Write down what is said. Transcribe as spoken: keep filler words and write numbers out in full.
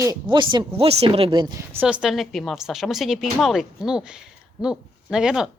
вісім, вісім рибин. Все остальне піймав Саша. Ми сьогодні піймали, ну, ну, навірно,